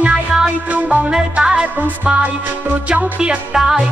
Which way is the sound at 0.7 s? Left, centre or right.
Right.